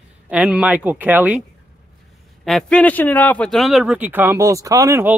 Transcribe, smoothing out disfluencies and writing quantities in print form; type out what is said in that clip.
And Michael Kelly. And finishing it off with another rookie combos, Colin.